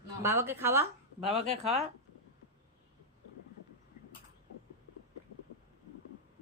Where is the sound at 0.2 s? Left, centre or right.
Centre.